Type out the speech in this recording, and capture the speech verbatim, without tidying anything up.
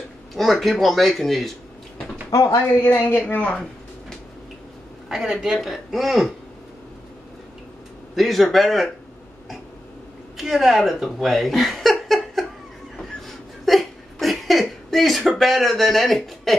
I'm gonna keep on making these. Oh, I gotta get in and get me one. I gotta dip it. Mmm. These are better. Get out of the way. These are better than anything.